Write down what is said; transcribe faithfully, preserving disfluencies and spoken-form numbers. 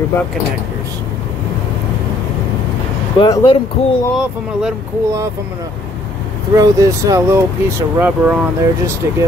Butt connectors. But let them cool off. I'm gonna let them cool off. I'm gonna throw this uh, little piece of rubber on there just to give